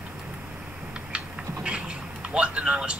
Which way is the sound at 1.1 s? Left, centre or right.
Right.